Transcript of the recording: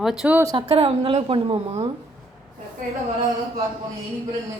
அச்சோ, சர்க்கரை அந்த அளவுக்கு பண்ணுமாமா? சர்க்கரையெல்லாம் வராத அளவுக்கு பார்த்து போகணும். இனிப்புல.